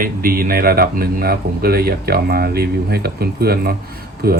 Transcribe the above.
ดีในระดับหนึ่งนะครับผมก็เลยอยากจะเอามารีวิวให้กับเพื่อนๆเนาะเผื่อ